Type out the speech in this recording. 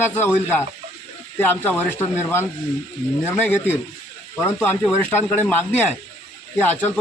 होईल का ते आमचा वरिष्ठ निर्णय घेतील. परंतु आमची वरिष्ठांकडे मागणी आहे की अचलपूर.